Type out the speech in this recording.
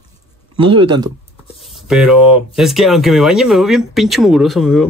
No se ve tanto. Pero es que aunque me bañe me veo bien pinche mugroso, me veo.